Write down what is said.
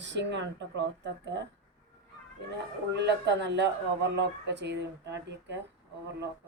Finishing ആണ് കേട്ടോ ക്ലോത്തൊക്കെ. പിന്നെ ഉള്ളിലൊക്കെ നല്ല ഓവർലോക്കൊക്കെ ചെയ്തിട്ടുണ്ട്, അടിയൊക്കെ ഓവർലോക്ക്.